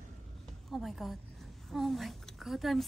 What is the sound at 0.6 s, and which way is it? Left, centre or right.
A woman's voice, centre.